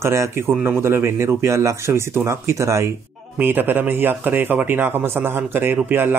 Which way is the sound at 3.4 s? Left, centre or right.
Right.